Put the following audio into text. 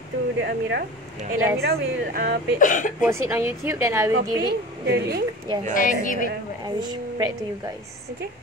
To the Amira. Yeah. And Yes. Amira will Post it on YouTube, then I will give it. The link. Yes. Yeah. And give it. I will spread to you guys. Okay.